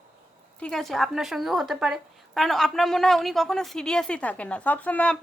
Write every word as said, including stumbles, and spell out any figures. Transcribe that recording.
ঠিক আছে, আপনার সঙ্গেও হতে পারে, কারণ আপনার মনে হয় উনি কখনো সিরিয়াসই থাকে না, সবসময়।